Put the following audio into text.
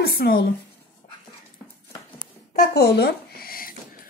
Mısın oğlum? Tak oğlum.